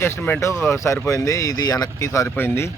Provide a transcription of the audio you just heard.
Adjustment సరిపోయింది, ఇది వెనక్కి సరిపోయింది.